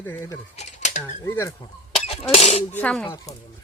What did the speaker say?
হ্যাঁ, এই ধারে খোঁড়। ওই সামনে।